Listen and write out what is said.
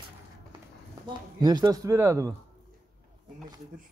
Nechta sut beradi bu? 15 litr.